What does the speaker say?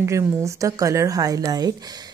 Remove the color highlight.